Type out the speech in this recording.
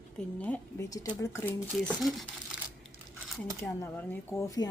പിന്നെ vegetable cream ചീസും എനിക്കാന്നാണ് പറഞ്ഞത്. കോഫി.